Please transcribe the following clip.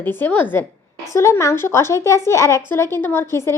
দিছি, বুঝছেন। এক চুলায় মাংস কষাইতে আসি আর এক চুলায় কিন্তু মোর খিচুড়ি।